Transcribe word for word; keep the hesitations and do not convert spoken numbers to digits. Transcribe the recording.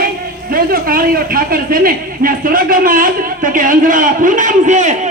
જોજો, કાળીઓ ઠાકર છે ને ત્યાં સ્વર્ગમાં આજ તો કે અંજવાળા પૂનમ છે.